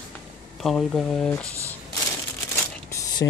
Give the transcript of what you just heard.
Polybags.